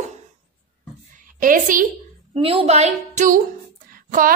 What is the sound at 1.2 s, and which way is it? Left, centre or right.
Speech, right.